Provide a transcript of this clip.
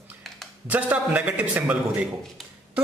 Just आप negative symbol को देखो। तो